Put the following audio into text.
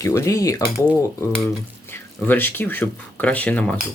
Олії або вершків, щоб краще намазувало.